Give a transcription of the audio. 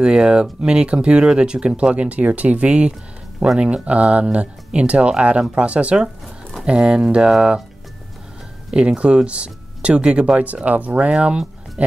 A mini computer that you can plug into your TV running on Intel Atom processor, and it includes 2 gigabytes of RAM.